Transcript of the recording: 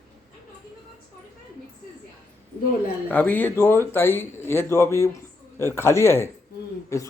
दो लाल. अभी ये दो ताई, ये दो अभी खाली है.